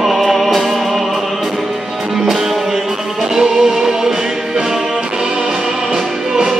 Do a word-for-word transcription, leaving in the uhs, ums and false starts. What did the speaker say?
Mä voiman voittamaton.